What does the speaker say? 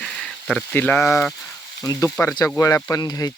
तर तिला दुपारच्या गोळ्या पण घ्यायच्या.